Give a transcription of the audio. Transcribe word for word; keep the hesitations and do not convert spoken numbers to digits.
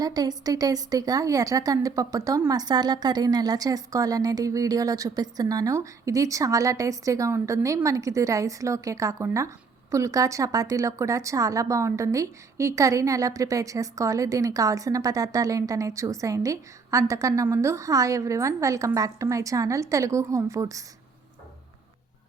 Tasty టేస్టీగా ఎర్ర కందిపప్పుతో మసాలా కర్రీని ఎలా చేసుకోవాలనేది వీడియోలో చూపిస్తున్నాను. ఇది చాలా టేస్టీగా ఉంటుంది. మనకి ఇది రైస్లోకే కాకుండా పుల్కా, చపాతీలో కూడా చాలా బాగుంటుంది. ఈ కర్రీని ఎలా ప్రిపేర్ చేసుకోవాలి, దీనికి కావాల్సిన పదార్థాలు ఏంటనేది చూసేయండి. అంతకన్నా ముందు hi everyone, welcome back to my channel Telugu home foods.